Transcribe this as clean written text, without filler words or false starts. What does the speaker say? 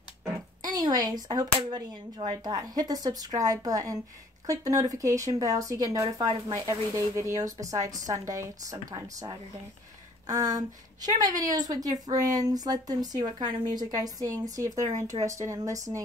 Anyways, I hope everybody enjoyed that. Hit the subscribe button, click the notification bell so you get notified of my everyday videos besides Sunday. It's sometimes Saturday. Share my videos with your friends. Let them see what kind of music I sing, see if they're interested in listening.